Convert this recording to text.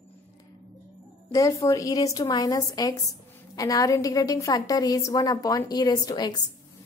Therefore e raised to minus x, and our integrating factor is 1 upon e raised to x.